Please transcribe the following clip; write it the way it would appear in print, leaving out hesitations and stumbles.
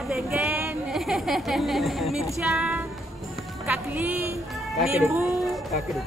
Bengen, Micha, Kakli, Kakli. Nimbu. Kakli.